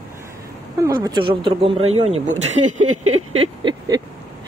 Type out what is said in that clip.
Ну, может быть, уже в другом районе будет.